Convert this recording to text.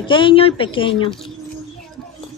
Pequeño y pequeño.